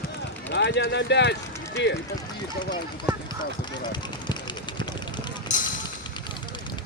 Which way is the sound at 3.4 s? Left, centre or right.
Centre.